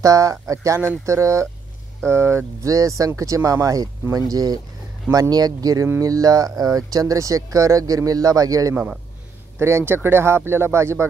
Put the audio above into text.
आता त्यानंतर जे संखचे मामा आहेत म्हणजे माननीय गिरमिल्ला चंद्रशेखर गिरमिल्ला बागेळे मामा, तर यांच्याकडे हा आपल्याला बाजी बघ.